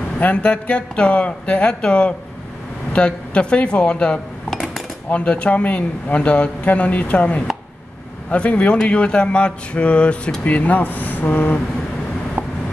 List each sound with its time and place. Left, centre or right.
0.2 s speech: left
4.5 s cutlery: centre
5.1 s speech: left